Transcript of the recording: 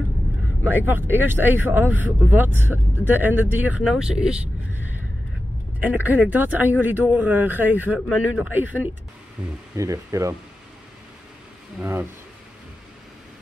Maar ik wacht eerst even af wat de diagnose is. En dan kan ik dat aan jullie doorgeven, maar nu nog even niet. Hier ligt ik dan. Nou,